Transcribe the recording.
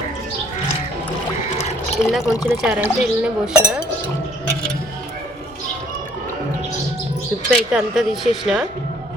ఇందాక ఉంచిన చారు అయితే ఇళ్ళనే పోసిన. ఉప్పు అయితే అంతా తీసేసిన.